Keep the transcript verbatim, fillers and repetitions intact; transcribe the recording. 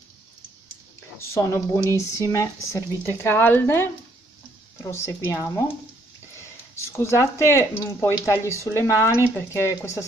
Sono buonissime, servite calde. Proseguiamo. Scusate un po' i tagli sulle mani perché questa